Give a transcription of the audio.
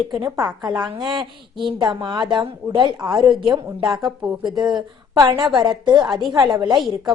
இருக்குன்னு பார்க்கலாங்க. இந்த மாதம் உடல் ஆரோக்கியம் உண்டாக போகுது. பண வரத்து அதிக அளவில் இருக்க.